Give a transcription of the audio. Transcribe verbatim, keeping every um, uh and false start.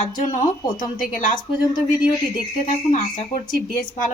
তার জন্য প্রথম থেকে লাস্ট পর্যন্ত ভিডিওটি দেখতে থাকুন, আশা করছি বেশ ভালো।